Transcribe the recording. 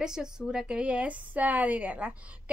Preciosura, qué belleza, diría la.